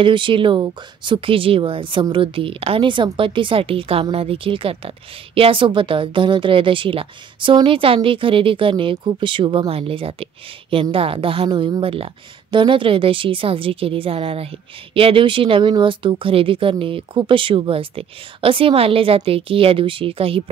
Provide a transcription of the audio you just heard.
दिवशी लोक सुखी जीवन, समृद्धी आणि संपत्तीसाठी कामना देखील करतात. यासोबतच धनत्रयोदशीला सोने चांदी खरेदी करणे खूप शुभ मानले जाते. यंदा 10 नोव्हेंबरला धनत्रयोदशी साजरी केली जाणार आहे. या दिवशी नवीन वस्तू खरेदी करणे खूप शुभ असते. असे मानले जाते की या दिवशी काही.